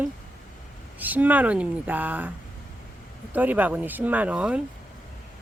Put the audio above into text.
10만원입니다. 떨이 바구니 10만원.